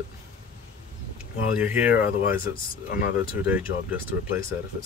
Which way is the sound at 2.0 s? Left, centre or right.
Left.